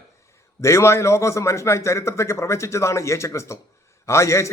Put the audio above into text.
ദൈവമായ ലോഗോസ് മനുഷ്യനായി ചരിത്രത്തേക്ക് പ്രവേശിച്ചതാണ് യേശുക്രിസ്തു. ആ യേശു.